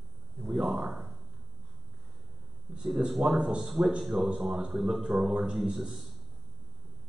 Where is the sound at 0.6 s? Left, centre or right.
Centre.